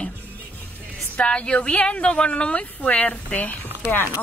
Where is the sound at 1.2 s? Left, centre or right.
Left.